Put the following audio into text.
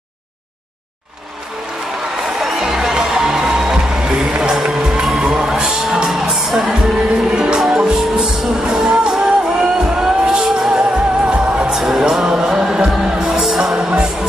Bilmem ki bu akşam sen hoş musun? İçmeden hatıralardan sarhoş.